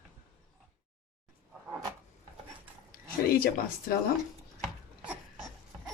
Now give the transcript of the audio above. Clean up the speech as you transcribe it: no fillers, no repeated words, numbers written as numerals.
Şöyle iyice bastıralım.